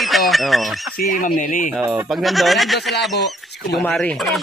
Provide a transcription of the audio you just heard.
Dito, Oo. si Ma'am Nelly. Oo. Pag nandun, Nandun sa labo, si Kumari.